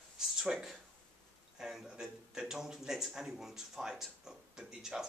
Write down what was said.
Strict, and they don't let anyone to fight with each other.